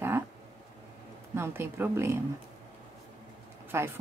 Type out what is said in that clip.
Tá? Não tem problema. Vai.